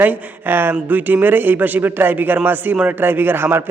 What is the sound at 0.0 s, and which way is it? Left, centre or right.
A man's voice, right.